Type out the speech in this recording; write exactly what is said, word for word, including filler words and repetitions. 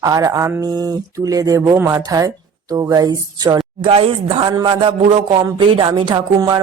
আর আমি তুলে দেব মাথায়। তো গাইস চল, গাইস ধান বাঁধা পুরো কমপ্লিট। আমি ঠাকুমার।